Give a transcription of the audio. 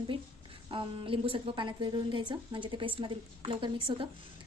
पीठ लिंबू सत्व पाण्यात विरघळून घ्यायचं, म्हणजे ते पेस्टमध्ये लवकर मिक्स होतं.